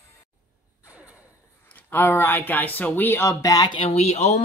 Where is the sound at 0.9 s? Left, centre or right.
Right.